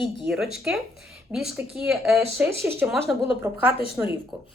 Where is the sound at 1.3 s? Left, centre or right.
Centre.